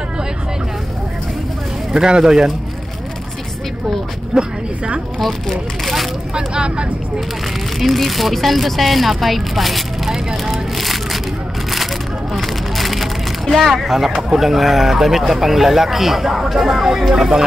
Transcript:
2XL ah. Magkano daw yan? 60 po. Ang isa? Opo. Pag apat, 60 pa din. Hindi po. Isang dosena, 5-5. Ay, ganon. Hanap ako ng damit na panglalaki. Habang